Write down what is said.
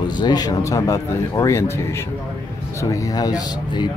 I'm talking about the orientation. So he has a